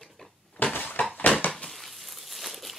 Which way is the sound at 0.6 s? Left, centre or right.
Left.